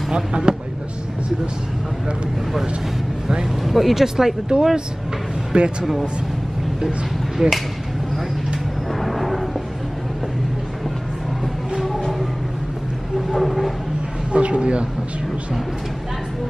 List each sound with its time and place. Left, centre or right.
0.1 s speech: right
3.6 s speech: centre
3.9 s speech: centre
4.5 s speech: right
7.3 s speech: centre
9.0 s a sound: centre
13.3 s vehicle: centre
14.3 s a sound: right